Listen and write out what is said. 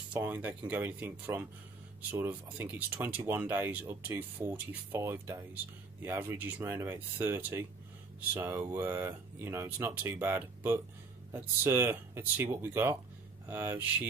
Fine, they can go anything from sort of, I think it's 21 days up to 45 days. The average is around about 30, so you know, it's not too bad. But let's see what we got. She